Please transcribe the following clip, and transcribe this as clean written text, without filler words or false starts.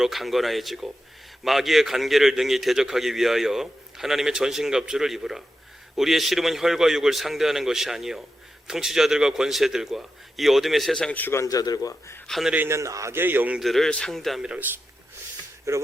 강건하여지고 마귀의 간계를 능히 대적하기 위하여 하나님의 전신갑주를 입으라. 우리의 씨름은 혈과 육을 상대하는 것이 아니요 통치자들과 권세들과 이 어둠의 세상 주관자들과 하늘에 있는 악의 영들을 상대함이라고 했습니다. 여러분,